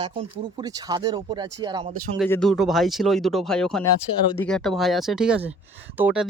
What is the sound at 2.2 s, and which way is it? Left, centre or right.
Speech, centre.